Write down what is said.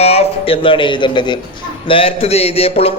എന്നാണ് എഴുതേണ്ടത്. നേരത്തെ എഴുതിയപ്പോഴും.